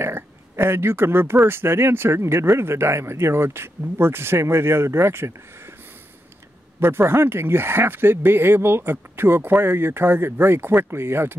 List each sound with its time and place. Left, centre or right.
0.0 s speech: right
6.8 s speech: right